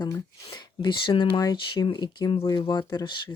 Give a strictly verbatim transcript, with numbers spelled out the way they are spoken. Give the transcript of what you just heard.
Більше немає чим і ким воювати рашистам.